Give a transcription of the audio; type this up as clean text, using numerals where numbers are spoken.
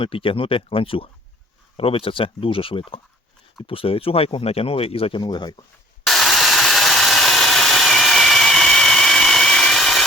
Підтягнути ланцюг. Робиться це дуже швидко. Відпустили цю гайку, натягнули і затягнули гайку.